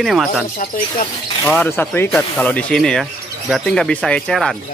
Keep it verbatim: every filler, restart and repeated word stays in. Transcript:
Ini Mas An? Satu ikat. Oh, harus satu ikat kalau di sini ya. Berarti nggak bisa eceran.